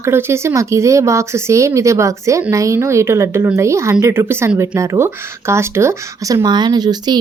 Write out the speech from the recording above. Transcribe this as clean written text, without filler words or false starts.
అక్కడ వచ్చేసి మాకు ఇదే బాక్స్, సేమ్ ఇదే బాక్సే 9 8 లడ్డూలు ఉన్నాయి, 100 రూపీస్ అని పెట్టినారు కాస్ట్. అసలు మా ఆయన చూస్తే.